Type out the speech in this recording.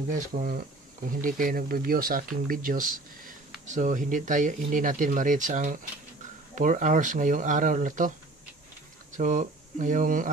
Guys, kung hindi kayo nagbe-view sa aking videos, so hindi natin ma-reach ang 4 hours ngayong araw na to. So ngayong